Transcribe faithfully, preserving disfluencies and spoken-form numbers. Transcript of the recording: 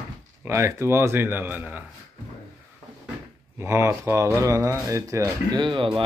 Laykni bosinglar mana. Muhammad Qodir mana aytyapti.